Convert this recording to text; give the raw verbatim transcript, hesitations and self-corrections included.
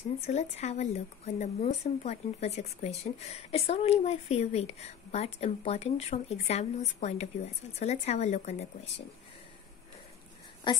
So let's have a look on the most important physics question. It's not only my favorite, but important from examiner's point of view as well. So let's have a look on the question. A